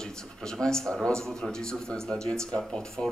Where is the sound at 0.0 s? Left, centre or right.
Centre.